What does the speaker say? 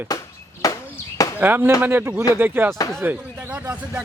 এমনি মানে একটু ঘুরে দেখে আসতেছে।